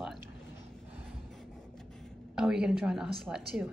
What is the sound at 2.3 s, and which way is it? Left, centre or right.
A woman's voice, centre.